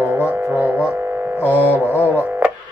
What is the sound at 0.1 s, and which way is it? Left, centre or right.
Music, right.